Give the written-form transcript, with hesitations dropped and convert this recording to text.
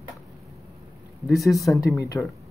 This is centimeter.